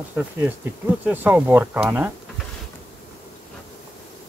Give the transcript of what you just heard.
Să fie sticluțe sau borcane.